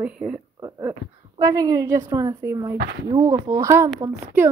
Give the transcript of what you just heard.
Here. I think you just want to see my beautiful handsome skin.